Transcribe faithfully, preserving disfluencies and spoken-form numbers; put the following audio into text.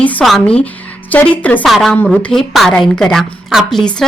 स्वामी चरित्र सारामृत हे पारायण करा. आपली.